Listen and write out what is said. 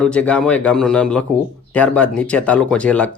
જે ગામ હોય ગામનું નામ લખવું. ત્યારબાદ નીચે તાલુકો જે લાગતો.